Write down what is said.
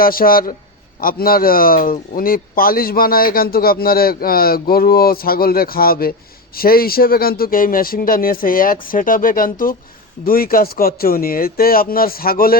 আসার আপনার উনি পালিশ বানায় কিন্তু আপনার গরু ও ছাগলরে খাওয়াবে, সেই হিসেবে কিন্তু এই মেশিনটা নিয়েছে। এক সেট কিন্তু দুই কাজ করছে উনি। এতে আপনার ছাগলের।